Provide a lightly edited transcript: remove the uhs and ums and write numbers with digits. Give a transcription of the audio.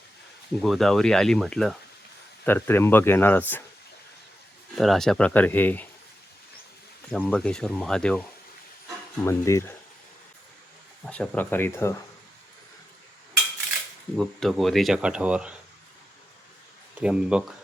गोदावरी आली म्हटलं तर त्र्यंबक येणारच. तर अशा प्रकारे हे त्र्यंबकेश्वर महादेव मंदिर अशा प्रकारे इथं गुप्त गोदेच्या काठावर त्र्यंबक.